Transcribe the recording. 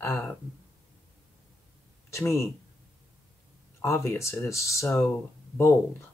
to me, obvious. It is so bold.